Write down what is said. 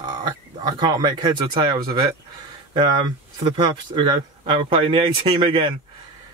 I can't make heads or tails of it. For the purpose, there we go. And we're playing the A team again.